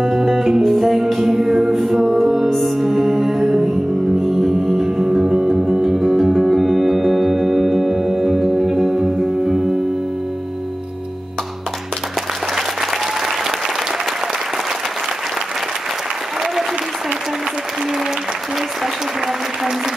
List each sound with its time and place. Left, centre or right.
0.0 s music: centre
12.5 s applause: centre